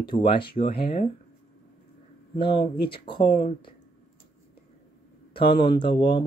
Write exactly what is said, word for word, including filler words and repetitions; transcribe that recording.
To wash your hair? No, it's cold. Turn on the warm.